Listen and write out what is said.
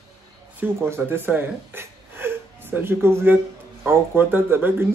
Si vous constatez ça, hein, sachez que vous êtes en contact avec une